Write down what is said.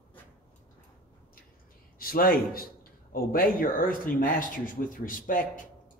Slaves, obey your earthly masters with respect.